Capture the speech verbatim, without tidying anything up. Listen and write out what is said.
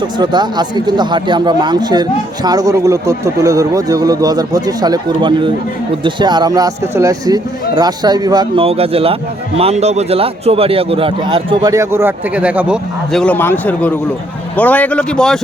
শ্রোতা, আজকে কিন্তু হাটে আমরা মাংসের ষাঁড় গরুগুলো তথ্য তুলে ধরবো, যেগুলো দু হাজার পঁচিশ সালে কুরবানির উদ্দেশ্যে। আর আমরা আজকে চলে আসছি রাজশাহী বিভাগ, নওগাঁ জেলা, মান্দা উপজেলা, চৌবাড়িয়া গরুহাটে। আর চৌবাড়িয়া গরুহাট থেকে দেখাবো যেগুলো মাংসের গরুগুলো। বড় ভাই, এগুলো কি বয়স?